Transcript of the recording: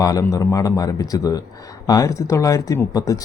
പാലം നിർമ്മാണം ആരംഭിച്ചത്. 1935.